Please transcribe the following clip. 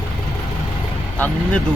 അങ്ങ്.